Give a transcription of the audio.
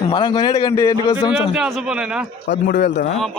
మనం కొనేటి కంటే ఏంటికి వస్తాం? 13,000తోనా?